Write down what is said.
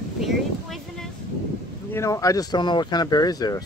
Very poisonous? You know, I just don't know what kind of berries they are.